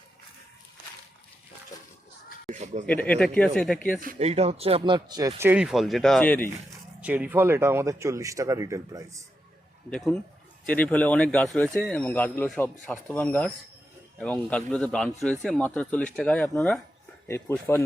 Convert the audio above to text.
এটা কি আছে? এটা কি আছে? এইটা হচ্ছে আপনার চেরি ফল, যেটা চেরি। চেরি ফল, এটা আমাদের 40 টাকা রিটেল প্রাইস। দেখুন, চেরি ফলে অনেক গাছ রয়েছে এবং গাছগুলো সব স্বাস্থ্যবান গাছ এবং গাছগুলোতে ব্রাঞ্চ রয়েছে। মাত্র 40 টাকায় আপনারা এই পুষ্পা।